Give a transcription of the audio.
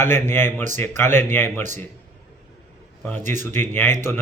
કાલે ન્યાય મળશે, કાલે ન્યાય મળશે, પણ હજી સુધી ન્યાય તો.